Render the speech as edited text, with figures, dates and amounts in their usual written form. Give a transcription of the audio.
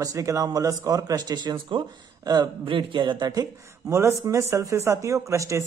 मछली के अलावा मोलस्क और क्रस्टेशियंस को ब्रीड किया जाता है, ठीक। मोलस्क में सेलफिश आती है और